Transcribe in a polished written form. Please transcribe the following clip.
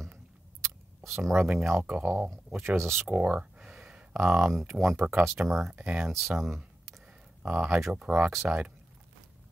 Some rubbing alcohol, which was a score, one per customer, and some hydroperoxide.